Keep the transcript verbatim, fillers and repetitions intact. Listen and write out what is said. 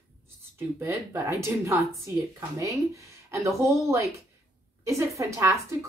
Stupid, but I did not see it coming. And the whole, like, is it fantastical?